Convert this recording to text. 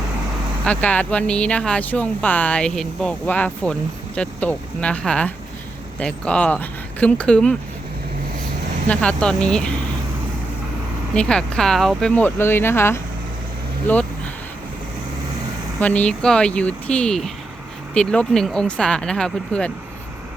อากาศวันนี้นะคะ ช่วงบ่ายเห็นบอกว่าฝนจะตกนะคะ แต่ก็ครึ้มๆนะคะ ตอนนี้ นี่ค่ะขาวไปหมดเลยนะคะ รถ วันนี้ก็อยู่ที่ติดลบ1องศานะคะเพื่อนๆ